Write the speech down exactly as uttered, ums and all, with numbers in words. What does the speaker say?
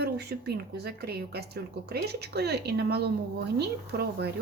Беру всю пінку, закрию кастрюльку кришечкою і на малому вогні проварю.